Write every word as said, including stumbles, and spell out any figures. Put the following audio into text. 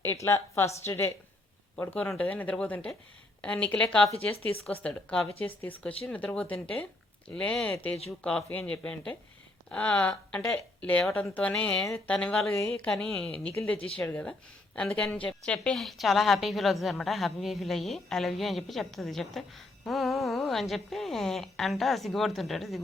ఇట్లా first day పడుకొని ఉంటుంది. నిద్రపోతుంటే ఆ, నిఖిలే కాఫీ చేసి తీసుకొస్తాడు. కాఫీ చేసి తీసుకొచ్చి నిద్రపోతుంటే, లే తేజు కాఫీ అని చెప్పి అంటే, ఆ, అంటే లేవటంతోనే తను ఇవ్వాలి కానీ నిఖిల్ తెచ్చేసాడు కదా, అందుకని చెప్పి చెప్పి చాలా హ్యాపీ ఫీల్ అవుతుంది అనమాట. హ్యాపీ ఫీల్ అయ్యి I love you అని చెప్పి చెప్తుంది. చెప్తే "ఊ, ఊ, ఊ" అని చెప్పి అంట సిగ్గుపడుతుంటాడు. సిగ్గు.